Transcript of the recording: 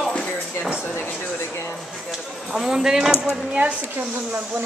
Over here and get it so they can do it again. You got A mundeni me bo edhe njerë, se kjo mund me bo.